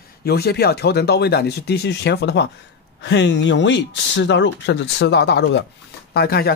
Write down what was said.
有些票调整到位的，你去低吸去潜伏的话，很容易吃到肉，甚至吃到大肉的。大家看一下。